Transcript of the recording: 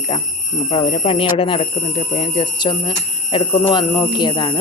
അപ്പോൾ അവരെ പണി അവിടെ നടക്കുന്നുണ്ട്. അപ്പോൾ ഞാൻ ജസ്റ്റ് ഒന്ന് ഇടയ്ക്കൊന്ന് വന്ന് നോക്കിയതാണ്.